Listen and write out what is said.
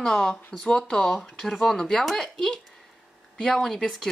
Złoto, czerwono, białe i biało-niebieskie.